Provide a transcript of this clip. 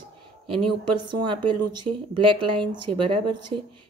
એની ઉપર શું આપેલું છે? બ્લેક લાઇન છે, બરાબર છે?